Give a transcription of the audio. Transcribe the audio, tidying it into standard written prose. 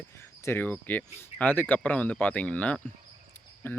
சரி, ஓகே. அதுக்கப்புறம் வந்து பார்த்திங்கன்னா,